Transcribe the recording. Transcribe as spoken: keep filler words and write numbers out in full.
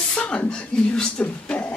Son you used to bear.